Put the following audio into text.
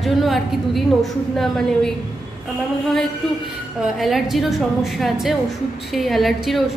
জন্য আর কি দুদিন ওষুধ না, মানে ওই আমার মনে হয় একটু অ্যালার্জিরও সমস্যা আছে, ওষুধ সেই অ্যালার্জিরও ওষুধ।